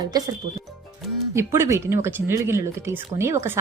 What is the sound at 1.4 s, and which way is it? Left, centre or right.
A woman's voice, centre.